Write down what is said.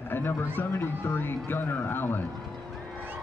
And number 73, Gunnar Allen.